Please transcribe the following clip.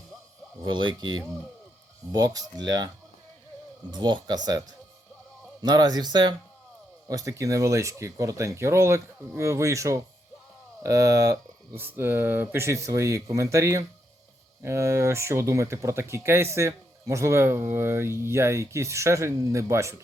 Великий бокс для двох касет. Наразі все. Ось такий невеличкий коротенький ролик вийшов. Пишіть свої коментарі, що ви думаєте про такі кейси. Можливо, я якісь ще не бачу.